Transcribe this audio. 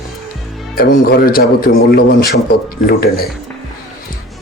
এবং ঘরের যাবতীয় মূল্যবান সম্পদ লুটে নেয়।